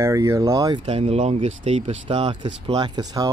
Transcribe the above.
Bury you alive down the longest, deepest, darkest, blackest hole.